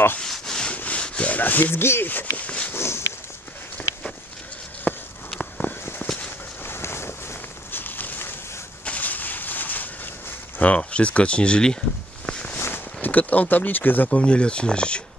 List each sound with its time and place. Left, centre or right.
0.2 s rub: centre
0.7 s rub: left
1.0 s speech: left
2.0 s speech: left
2.7 s walk: left
4.9 s a sound: left
6.6 s vehicle: left
7.7 s walk: left
8.8 s a sound: left
10.8 s speech: left
12.3 s walk: left
12.5 s a sound: left
13.0 s speech: left
14.1 s speech: left